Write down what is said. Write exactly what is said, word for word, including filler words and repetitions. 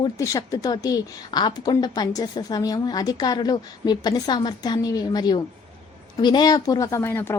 పూర్తి శక్తితోటి ఆపకుండా పనిచేసే సమయం. అధికారులు మీ పని సామర్థ్యాన్ని మరియు వినయపూర్వకమైన.